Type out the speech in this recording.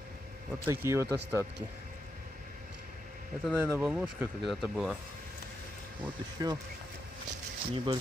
Вот такие вот остатки. Это, наверное, волнушка когда-то была. Вот еще небольшой.